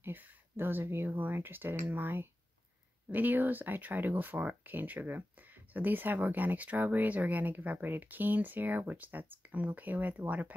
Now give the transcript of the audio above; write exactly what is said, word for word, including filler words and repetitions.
If those of you who are interested in my videos, I try to go for cane sugar. So these have organic strawberries, organic evaporated cane syrup, which that's I'm okay with, water.